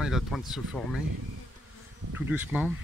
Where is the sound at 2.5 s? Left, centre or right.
Centre.